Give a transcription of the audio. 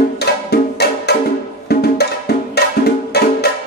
(no speech)